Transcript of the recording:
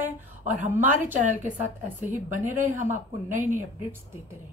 और हमारे चैनल के साथ ऐसे ही बने रहे, हम आपको नई नई अपडेट्स देते रहें।